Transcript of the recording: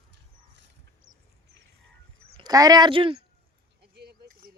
काय रे अर्जुन?